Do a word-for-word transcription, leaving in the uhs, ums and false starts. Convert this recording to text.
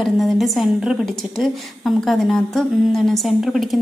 വരുന്നതിന്റെ സെൻറ്റർ പിടിച്ചിട്ട് നമുക്കതിനകത്ത് എന്താണ് സെൻറ്റർ പിടിക്കുന്ന.